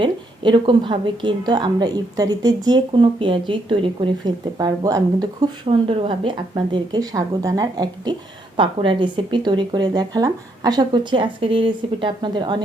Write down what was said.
এরকমভাবে কিন্তু আমরা ইফতারিতে যে কোনো পেঁয়াজই তৈরি করে ফেলতে পারবো। আমি কিন্তু খুব সুন্দরভাবে আপনাদেরকে সাগুদানার একটি পাকোড়া রেসিপি তৈরি করে দেখালাম। আশা করছি আজকের এই রেসিপিটা আপনাদের অনেক।